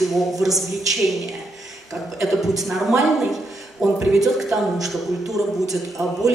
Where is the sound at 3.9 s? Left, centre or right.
Centre.